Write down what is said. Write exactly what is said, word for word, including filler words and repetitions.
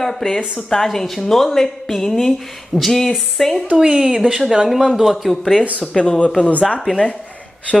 Preço, tá, gente? No Lepine, de cento e... Deixa eu ver, ela me mandou aqui o preço pelo, pelo zap, né? Deixa eu